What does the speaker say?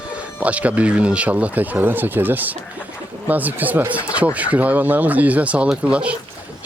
Başka bir gün inşallah tekrardan çekeceğiz. Nasip kısmet. Çok şükür hayvanlarımız iyi ve sağlıklılar.